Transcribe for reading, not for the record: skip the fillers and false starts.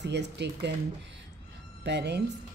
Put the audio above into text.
He has taken parents.